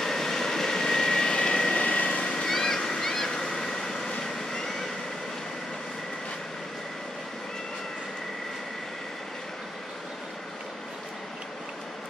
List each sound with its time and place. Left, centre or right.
0.0 s vehicle: centre; by 2.4 s left
2.4 s vehicle: centre